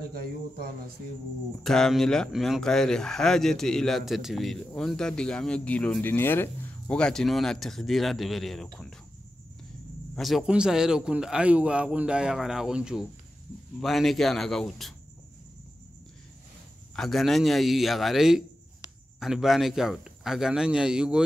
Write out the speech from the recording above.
يعطى نصيبه. Kamila min ghairi hajati ila tatwil. O nta digame gilondini yere, o ga tini o na takdira deberi yere kundu. Parce que xunsa yere kundu, a yugo a xunda yaxara xuncu, bane ke a na ga wutu. A ga na ɲa yaxare, a ni bane ke a wutu. A ga na ɲa yugo.